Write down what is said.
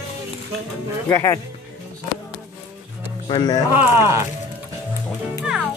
Go ahead. 1 minute. Ah!